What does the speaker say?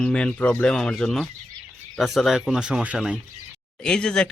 Main problem আমার জন্য, তাছাড়া কোনো সমস্যা নাই। এই যে।